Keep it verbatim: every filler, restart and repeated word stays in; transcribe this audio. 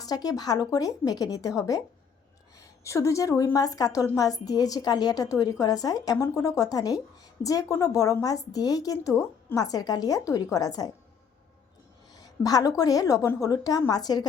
মাছটাকে ভালো করে মেখে নিতে হবে। শুধু যে রুই মাছ, কাতল মাছ দিয়ে যে কালিয়াটা তৈরি করা যায় এমন কোনো কথা নেই, যে কোনো বড় মাছ দিয়েই কিন্তু মাছের কালিয়া তৈরি করা যায়। ভালো করে লবণ হলুদটা মাছের।